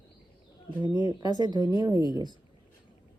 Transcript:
ধনে গাছে ধনেও হয়ে গেছে।